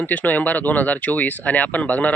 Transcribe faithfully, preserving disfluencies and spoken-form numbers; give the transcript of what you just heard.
एकोणतीस नोव्हेंबर दोन हजार चोवीस आणि आपण बघणार.